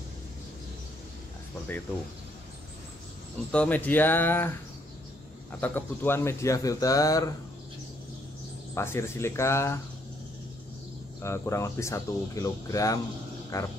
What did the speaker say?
Nah, seperti itu. Untuk media atau kebutuhan media filter, pasir silika kurang lebih 1 kg,